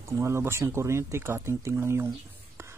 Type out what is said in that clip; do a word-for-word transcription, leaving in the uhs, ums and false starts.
Kung lalabas yung kuryente, katingting lang yung.